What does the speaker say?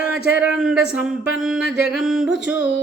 చరాచరండ సంపన్న జగంబుచు.